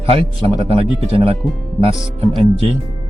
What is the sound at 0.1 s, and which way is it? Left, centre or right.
Speech, right.